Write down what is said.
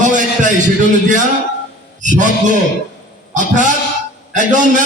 একটাই, সেটা হলো যে সৎ লোক, অর্থাৎ একজন।